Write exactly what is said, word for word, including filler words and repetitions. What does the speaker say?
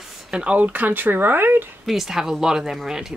An old country road. We used to have a lot of them around here.